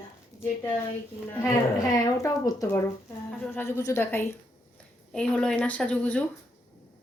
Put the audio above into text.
যেটা কিনা। হ্যাঁ হ্যাঁ, ওটাও পরতে পারো। আসো সাজুগুজু দেখাই। এই হলো এনার সাজুগুজু।